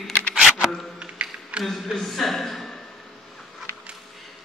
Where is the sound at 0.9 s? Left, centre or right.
Right.